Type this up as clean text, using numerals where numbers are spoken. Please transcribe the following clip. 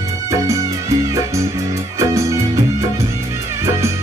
(no speech)